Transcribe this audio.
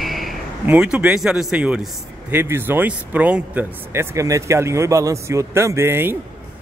Muito bem, senhoras e senhores. Revisões prontas. Essa caminhonete que alinhou e balanceou também.